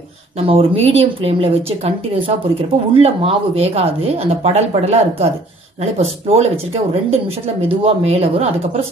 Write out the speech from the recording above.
நம்ம ஒரு மீடியம் ஃப்ளேமில் வச்சு கண்டினியூஸாக பொரிக்கிறப்போ உள்ள மாவு வேகாது, அந்த படல் படலாக இருக்காது. அதனால இப்போ ஸ்லோவில் வச்சிருக்கேன். ஒரு 2 நிமிஷத்தில் மெதுவாக மேலே வரும். அதுக்கப்புறம்.